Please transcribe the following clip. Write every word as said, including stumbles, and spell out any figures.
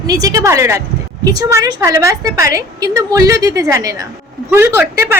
নিজেকে ভালো রাখতে। কিছু মানুষ ভালোবাসতে পারে, কিন্তু মূল্য দিতে জানে না। ভুল করতে পারে।